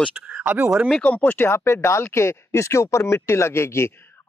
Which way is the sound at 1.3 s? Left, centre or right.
Left.